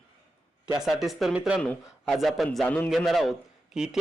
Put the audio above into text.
त्यासाठीच तर मित्रांनो, आज आपण जाणून घेणार आहोत की.